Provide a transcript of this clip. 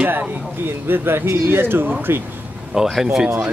Yeah, he has to treat. Oh, hand feed.